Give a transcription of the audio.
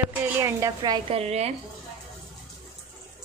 के लिए अंडा फ्राई कर रहे हैं।